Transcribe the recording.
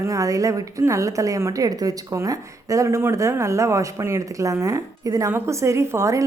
அதையெல்லாம் விட்டுட்டு நல்ல தலையை மட்டும் எடுத்து வச்சுக்கோங்க. இதெல்லாம் 2-3 தடவை நல்லா வாஷ் பண்ணி எடுத்துக்கலாங்க. இது நமக்கும் சரி, ஃபாரின்.